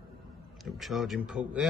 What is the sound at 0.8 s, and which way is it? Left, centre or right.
Speech, centre.